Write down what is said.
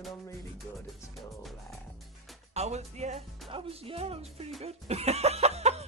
I'm really good at school. I was pretty good.